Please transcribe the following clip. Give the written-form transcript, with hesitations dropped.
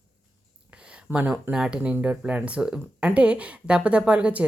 మనం నాటిన indoor plants అంటే దప్పదప్పాలుగా.